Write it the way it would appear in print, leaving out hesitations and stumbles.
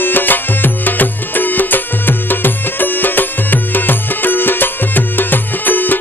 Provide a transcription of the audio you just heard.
(no speech)